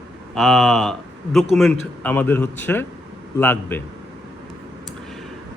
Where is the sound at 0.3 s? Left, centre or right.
Centre.